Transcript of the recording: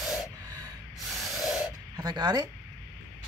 Have I got it?